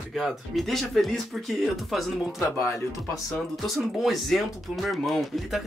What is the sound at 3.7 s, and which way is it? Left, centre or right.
Speech, centre.